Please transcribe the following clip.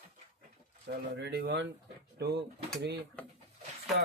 ચાલો, ready, 1, 2, 3, start.